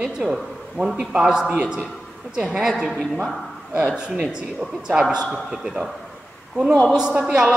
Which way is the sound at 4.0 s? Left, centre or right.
Centre.